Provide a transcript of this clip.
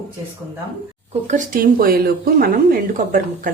Cook చేసుకుందాం. Cooker steam పోయేలోపు మనం ఎండు కొబ్బరి ముక్కలు.